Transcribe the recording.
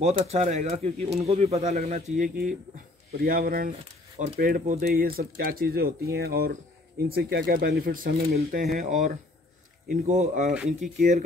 बहुत अच्छा रहेगा, क्योंकि उनको भी पता लगना चाहिए कि पर्यावरण और पेड़ पौधे ये सब क्या चीज़ें होती हैं और इनसे क्या क्या बेनिफिट्स हमें मिलते हैं और इनको इनकी केयर।